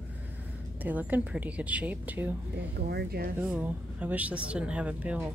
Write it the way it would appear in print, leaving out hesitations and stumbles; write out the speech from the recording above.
They look in pretty good shape too. They're gorgeous. Ooh, I wish this didn't have a bill.